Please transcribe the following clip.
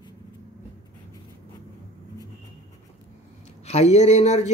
Higher energy.